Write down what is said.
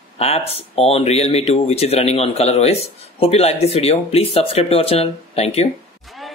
Apps on Realme 2 which is running on ColorOS. Hope you like this video. Please subscribe to our channel. Thank you.